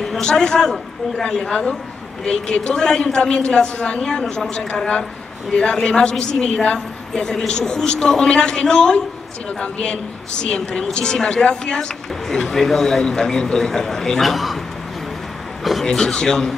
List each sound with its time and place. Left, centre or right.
0.2 s a woman's voice: centre
15.6 s a sound: centre
15.9 s a woman's voice: centre